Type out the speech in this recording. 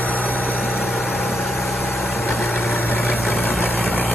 (no speech)